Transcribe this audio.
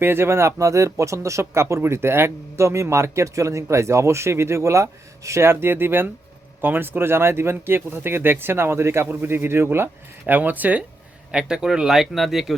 পেয়ে যাবেন আপনাদের পছন্দ সব কাপড় বিডিতে একদমই মার্কেট চ্যালেঞ্জিং প্রাইসে। অবশ্যই ভিডিওগুলো শেয়ার দিয়ে দিবেন, কমেন্টস করে জানাই দিবেন কে কোথা থেকে দেখছেন আমাদের এই কাপড় বিডি ভিডিওগুলো, এবং হচ্ছে একটা করে লাইক না দিয়ে কেউ।